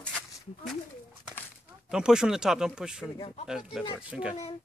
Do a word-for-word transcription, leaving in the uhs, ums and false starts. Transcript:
Don't push from the top. Don't push from the, that, that works. Okay.